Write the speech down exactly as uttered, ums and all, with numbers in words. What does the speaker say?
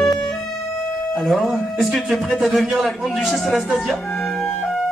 Alors, est-ce que tu es prête à devenir la grande duchesse Anastasia?